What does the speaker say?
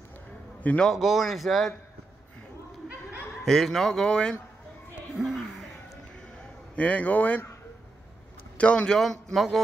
He's not going, he said. He's not going. He ain't going. Tell him, John, not going.